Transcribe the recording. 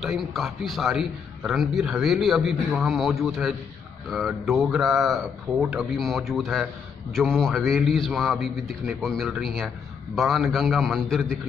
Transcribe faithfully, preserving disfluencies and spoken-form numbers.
Time काफ़ी सारी रणबीर हवेली अभी भी वहाँ मौजूद है, डोगरा फोर्ट अभी मौजूद है, जम्मू हवेलीज़ वहाँ अभी भी दिखने को मिल रही हैं, बान गंगा मंदिर दिखने।